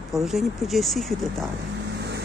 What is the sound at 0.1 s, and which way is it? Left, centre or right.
Speech, centre.